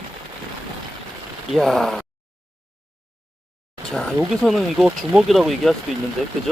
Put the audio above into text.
이야. 자, 여기서는 이거 주먹이라고 얘기할 수도 있는데, 그죠?